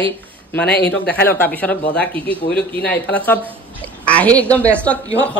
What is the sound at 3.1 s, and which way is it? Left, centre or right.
A man's voice, centre.